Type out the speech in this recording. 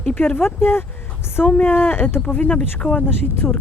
I pierwotnie w sumie to powinna być szkoła naszej córki.